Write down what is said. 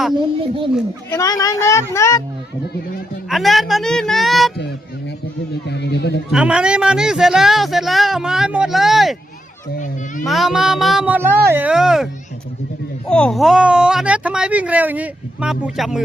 ล้นนะครับ ไอ้ไหนไหนเน็ตเน็ต ขอบพระคุณนะครับท่าน อันเน็ตมานี่เน็ต นะครับท่านผู้อำนวยการโรงเรียนบ้านน้ำ เอามานี่มานี่เสร็จแล้วเสร็จแล้วเอามาให้หมดเลย มามามาหมดเลยเออ ขอบคุณท่านผู้ใหญ่ โอ้โหอันเน็ตทำไมวิ่งเร็วอย่างนี้ มาปูจับมือ